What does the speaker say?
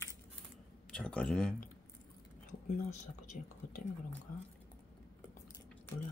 잘 까지네. 소금 넣었어, 그지? 그것 때문에 그런가? 원래.